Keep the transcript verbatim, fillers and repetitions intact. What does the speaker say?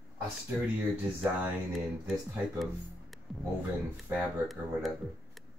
A sturdier design and this type of woven fabric or whatever.